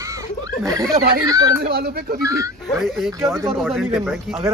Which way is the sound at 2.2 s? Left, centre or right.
Centre.